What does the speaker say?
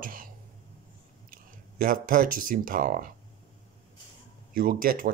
You have purchasing power. You will get what